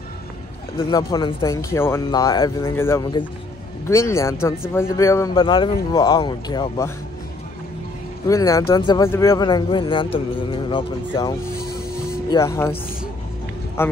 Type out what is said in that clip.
There's no point in staying here when not everything is open, because Green Lantern's supposed to be open, but not even, well, I don't care, but Green Lantern's supposed to be open and Green Lantern isn't even open, so yeah, I'm